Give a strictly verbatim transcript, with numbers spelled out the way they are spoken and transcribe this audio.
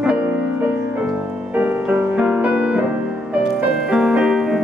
(no speech)